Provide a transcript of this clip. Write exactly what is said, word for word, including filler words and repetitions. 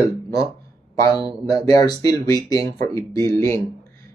No? Pang, na, they are still waiting for a billing.